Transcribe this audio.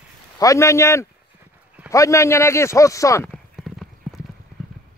Hagyj menjen! Hagyj menjen egész hosszan!